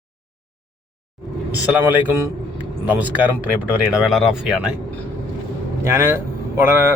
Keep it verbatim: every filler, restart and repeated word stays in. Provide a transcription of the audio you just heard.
അസ്സലാമു അലൈക്കും, നമസ്കാരം പ്രിയപ്പെട്ടവരെ. ഇടവേള റാഫിയാണ്. ഞാൻ വളരെ.